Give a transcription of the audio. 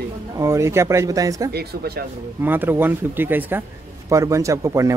और ये क्या प्राइस बताएं इसका? 150 रुपये। मात्र 150 का इसका पर बंच आपको पड़ने।